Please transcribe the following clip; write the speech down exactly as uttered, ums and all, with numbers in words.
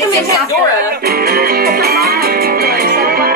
Pandora.